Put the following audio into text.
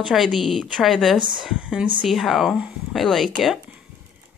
I'll try this and see how I like it.